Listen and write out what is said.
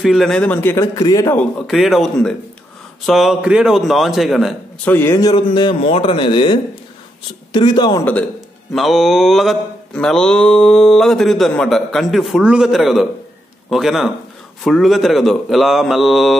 Field అనేది మనకి ఇక్కడ క్రియేట్ అవుతుంది. సో క్రియేట్ అవుతుంది ఆన్ చేయగానే. సో ఏం జరుగుతుంది, మోటార్ అనేది తిరుగుతూ ఉంటుంది, మెల్లగా మెల్లగా తిరుగుతుంది అనమాట. ఫుల్గా తిరగదు, ఓకేనా, ఫుల్గా తిరగదు, ఇలా మెల్లగా.